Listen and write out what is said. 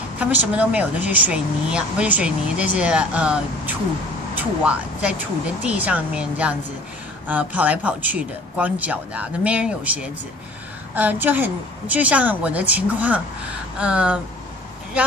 他们什么都没有，都是水泥啊，不是水泥，这是土啊，在土的地上面这样子，跑来跑去的，光脚的啊，那没人有鞋子，就像我的情况，然。